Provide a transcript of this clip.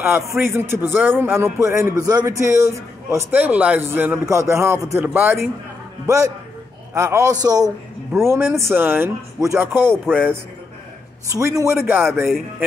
I freeze them to preserve them. I don't put any preservatives or stabilizers in them because they're harmful to the body. But I also brew them in the sun, which I cold press, sweeten with agave, and